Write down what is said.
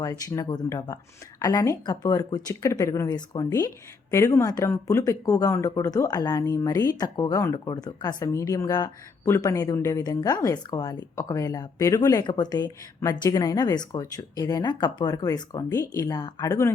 చిన్న గోధుమ రవ్వ. అలానే కప్పు వరకు చిక్కటి పెరుగును వేసుకోండి. పెరుగు మాత్రం పులుపు ఎక్కువగా ఉండకూడదు, అలానే మరీ తక్కువగా ఉండకూడదు. కాస్త మీడియంగా పులుపు అనేది ఉండే విధంగా వేసుకోవాలి. ఒకవేళ పెరుగు లేకపోతే మజ్జిగనైనా వేసుకోవచ్చు. ఏదైనా కప్పు వరకు వేసుకోండి. ఇలా అడుగు.